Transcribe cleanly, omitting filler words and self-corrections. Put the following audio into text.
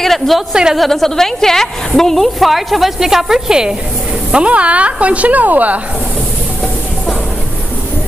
Dos outros segredos da dança do ventre é bumbum forte, eu vou explicar por quê. Vamos lá, continua.